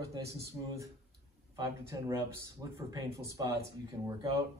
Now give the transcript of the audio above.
Nice and smooth, 5 to 10 reps. Look for painful spots you can work out.